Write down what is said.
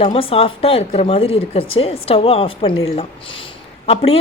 இல்லாமல் சாஃப்டாக இருக்கிற மாதிரி இருக்கிறச்சு ஸ்டவ்வை ஆஃப் பண்ணிடலாம். அப்படியே.